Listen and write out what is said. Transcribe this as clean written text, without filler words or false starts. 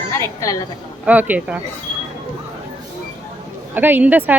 Red கலர்ல கட்டலாம். ஓகேக்கா. அக்கா, இந்த.